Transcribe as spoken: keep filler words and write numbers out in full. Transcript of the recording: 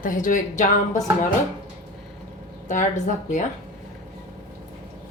आता ह्याच्यावर एक जाम बसणार ताट झाकूया.